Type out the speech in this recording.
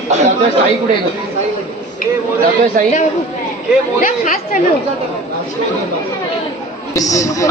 जातोय साई, कुठे जातोय साई? फास्ट चालू.